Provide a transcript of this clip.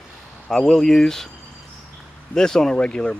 I will use this on a regular